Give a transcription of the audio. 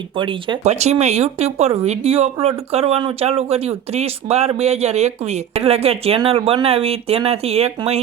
પડી છે. પછી મેં યુટ્યુબ પર વિડીયો અપલોડ કરવાનું ચાલુ કર્યું 30/12/2021, એટલે કે ચેનલ બનાવી તેનાથી એક મહિના.